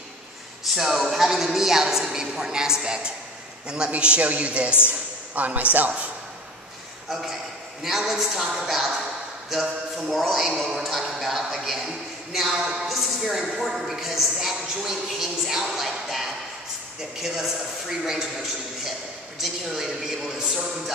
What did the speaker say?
So having the knee out is going to be an important aspect. And let me show you this on myself. Okay, now let's talk about the femoral angle we're talking about again. Now, this is very important because that joint hangs out like that, that gives us a free range of motion in the hip, particularly to be able to circumduct.